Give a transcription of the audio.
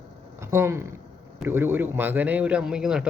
അപ്പം ഒരു ഒരു മകനെ ഒരു അമ്മയ്ക്ക് നഷ്ടം.